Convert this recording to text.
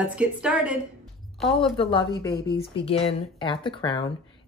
Let's get started. All of the Loveybabys begin at the crown.